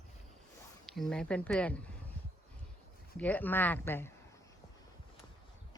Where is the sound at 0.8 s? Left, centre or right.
Centre.